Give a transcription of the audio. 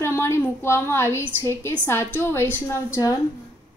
પ્રમાણે મૂકવામાં આવી છે કે સાચો વૈષ્ણવ જન.